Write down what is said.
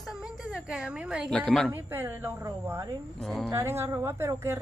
Justamente de que a mí me dijeron a mí, pero lo robaron. Se entraron a robar, pero qué.